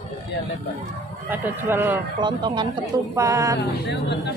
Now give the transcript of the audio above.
Pada jual kelontongan ketupat.